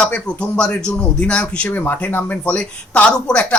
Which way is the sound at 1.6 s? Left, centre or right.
Left.